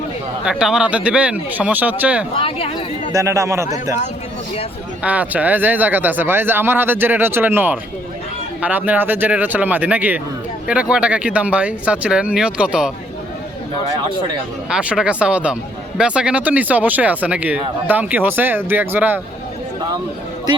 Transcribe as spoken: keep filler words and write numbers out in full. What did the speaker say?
একটা আমার হাতে দিবেন, সমস্যা হচ্ছে? দেন, এটা আমার হাতে দেন। আচ্ছা, এই যে এই জায়গাতে আছে ভাই, যে আমার হাতের যেটা এটা হচ্ছে নর, আর আপনার হাতের যেটা এটা হচ্ছে মাদি নাকি? এটা কয় টাকা কি দাম ভাই চাচ্ছিলেন? নিয়ত কত? আটশো টাকা। আটশো টাকা চাওয়া দাম। বেচা কেনা তো নিচে অবশ্যই আছে নাকি? দাম কি হচ্ছে দুই এক জোড়া? দাম। তিন।